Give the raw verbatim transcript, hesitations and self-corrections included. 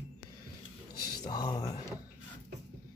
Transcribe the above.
This is the hot.